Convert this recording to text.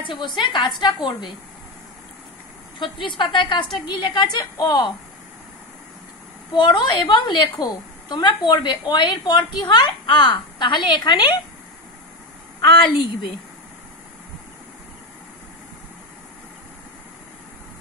কাছে বসে কাজটা করবে। 36 পাতায় কাজটা কি লেখা আছে? অ। পড়ো এবং লেখো। তোমরা পড়বে। অ এর পর কি হয়? আ। তাহলে এখানে আ লিখবে।